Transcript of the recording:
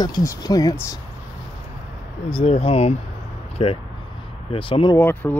Got these plants is their home. Okay. Yeah, so I'm gonna walk for a